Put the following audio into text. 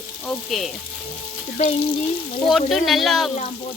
Okay. இப்போ இஞ்சி போட்டு நல்லா. எல்லாம் போட்டு.